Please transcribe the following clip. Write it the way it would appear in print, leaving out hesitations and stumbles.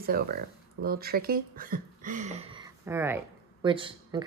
Over. A little tricky. All right, which I'm